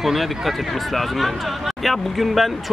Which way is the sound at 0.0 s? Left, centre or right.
Centre.